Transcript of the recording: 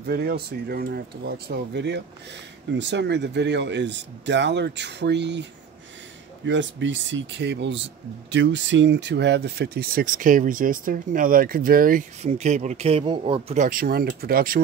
Video so you don't have to watch the whole video. In summary, the video is Dollar Tree USB-C cables do seem to have the 56K resistor. Now that could vary from cable to cable or production run to production.